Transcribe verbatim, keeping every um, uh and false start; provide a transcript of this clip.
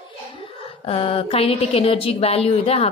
Kinetic ಎನರ್ಜಿಗೆ value ಇದೆ.